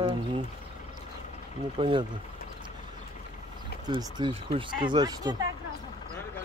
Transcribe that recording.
Угу. Ну, понятно. То есть ты хочешь сказать, что...